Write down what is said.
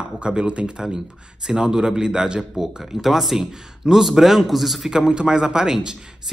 O cabelo tem que estar limpo, senão a durabilidade é pouca. Então, assim, nos brancos isso fica muito mais aparente.